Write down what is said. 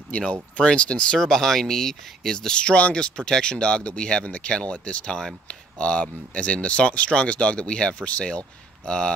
You know, for instance, Sir behind me is the strongest protection dog that we have in the kennel at this time, as in the strongest dog that we have for sale.